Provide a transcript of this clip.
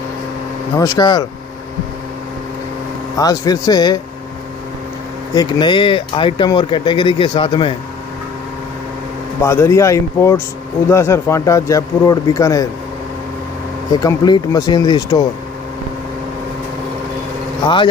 नमस्कार, आज फिर से एक नए आइटम और कैटेगरी के साथ में Bhadariya imports, Udasar Phanta, Jaipur road, Bikaner, a complete machinery store. आज।